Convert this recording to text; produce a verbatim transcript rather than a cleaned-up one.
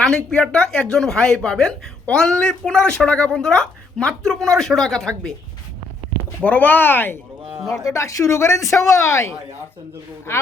Running পেয়ারটা একজন ভাই পাবেন অনলি পনেরোশো টাকা বন্ধুরা, মাত্র পনেরোশো টাকা থাকবে। বড় ভাই, নর তো ডাক শুরু করে দিছে ভাই। ভাই, আর্চেঞ্জেল কবুতর।